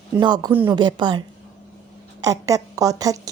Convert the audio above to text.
নগণ্য ব্যাপার। একটা কথা।